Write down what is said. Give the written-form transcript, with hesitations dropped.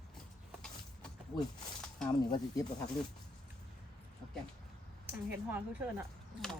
อุ้ยหามันนี่ว่าสิเจ็บไปพักลืม เอาแก้ม เห็นหอนคือเชิญอะ